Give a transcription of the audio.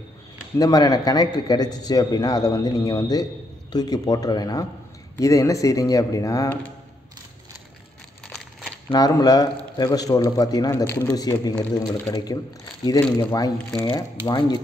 இந்த மாதிரியான கனெக்டர் கிடச்சிச்சு அப்படின்னா அதை வந்து நீங்கள் வந்து தூக்கி போட்டுற வேணாம். இதை என்ன செய்கிறீங்க அப்படின்னா, நார்மலாக பேப்பர் ஸ்டோரில் பார்த்தீங்கன்னா இந்த குண்டூசி அப்படிங்கிறது உங்களுக்கு கிடைக்கும். இதை நீங்கள் வாங்கிக்கோங்க. வாங்கி.